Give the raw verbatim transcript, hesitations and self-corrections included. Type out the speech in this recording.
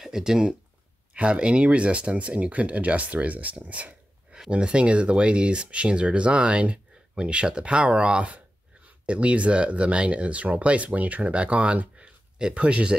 It didn't have any resistance and you couldn't adjust the resistance. And the thing is that the way these machines are designed, when you shut the power off, it leaves the, the magnet in its normal place. When you turn it back on, it pushes it.